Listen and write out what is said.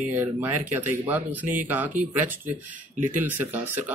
Admire किया था एक बार, तो उसने ये कहा कि रेच्ड लिटिल सरकास।